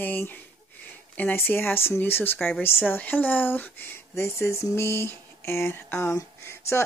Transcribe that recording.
And I see I have some new subscribers, so hello, this is me. And so